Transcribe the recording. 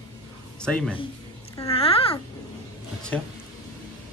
सही में? हाँ। अच्छा।